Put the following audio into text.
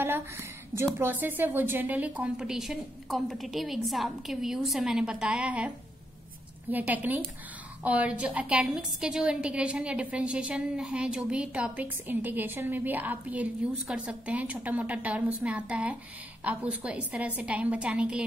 वाला जो प्रोसेस है वो generally competitive exam के व्यू से मैंने बताया है यह टेक्निक। और जो एकेडमिक्स के जो इंटीग्रेशन या डिफरेंशिएशन है, जो भी टॉपिक्स इंटीग्रेशन में भी आप ये यूज कर सकते हैं। छोटा मोटा टर्म उसमें आता है, आप उसको इस तरह से टाइम बचाने के लिए।